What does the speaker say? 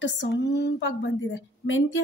ಸೊಂಪಾಗಿ ಬಂದಿದೆ. ಮೆಂತ್ಯ.